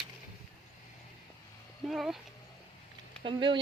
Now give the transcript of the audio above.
ชมวิว.